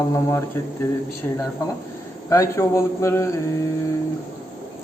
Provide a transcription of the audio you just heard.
Anlama hareketleri, bir şeyler falan. Belki o balıkları